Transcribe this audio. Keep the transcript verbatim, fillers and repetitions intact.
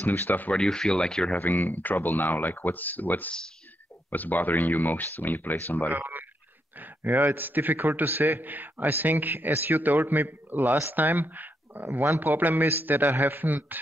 New stuff. Where do you feel like you're having trouble now? Like what's what's what's bothering you most when you play somebody? Yeah, it's difficult to say. I think, as you told me last time, one problem is that I haven't.